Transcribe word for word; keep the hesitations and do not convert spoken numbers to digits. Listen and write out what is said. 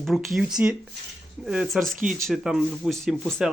Бруківці е, царській, чи там, допустим, по селах.